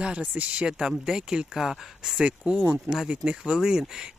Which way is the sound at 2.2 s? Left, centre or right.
Right.